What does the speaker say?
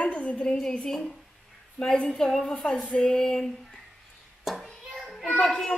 235, mas então eu vou fazer um pouquinho.